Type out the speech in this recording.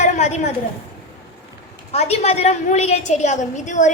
தரும் அதிமதுரம். அதிமதுரம் மூலிகை செடியாகும். இது ஒரு